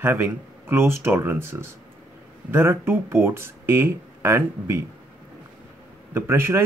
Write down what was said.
having close tolerances. There are two ports A and B. The pressurized